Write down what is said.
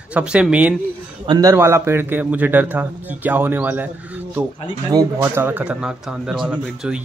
सबसे मेन अंदर वाला पेड़ के मुझे डर था कि क्या होने वाला है, तो वो बहुत ज़्यादा खतरनाक था अंदर वाला पेड़ जो।